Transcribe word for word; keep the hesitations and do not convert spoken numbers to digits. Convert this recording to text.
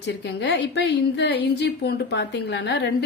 வச்சிருக்கேங்க. இப்போ இந்த இஞ்சி பூண்டு பார்த்தீங்களான்னா ரெண்டு.